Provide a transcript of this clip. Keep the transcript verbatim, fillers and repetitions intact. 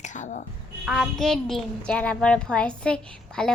খাবো। আগের দিন যারা আমার ভয়েসে ভালো।